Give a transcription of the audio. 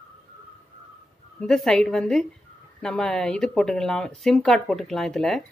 இந்த சைடு வந்து நம்ம இது போட்டுக்கலாம், சிம் கார்டு போட்டுக்கலாம் இதில்.